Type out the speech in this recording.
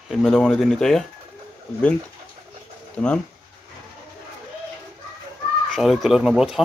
الملونة دي النتاية البنت، تمام. شعرية الأرنب واضحة.